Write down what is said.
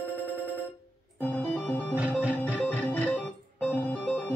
(no speech)